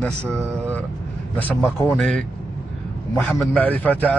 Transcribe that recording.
ناس ماكوني ومحمد معرفة تاع.